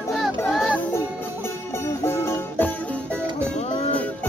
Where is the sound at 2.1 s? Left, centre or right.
Left.